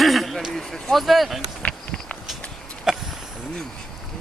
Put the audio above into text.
Poz ver.